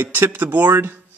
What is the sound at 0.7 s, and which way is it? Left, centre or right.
Speech, right.